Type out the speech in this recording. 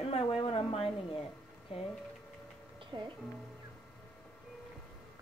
In my way when I'm mining it, okay? Okay.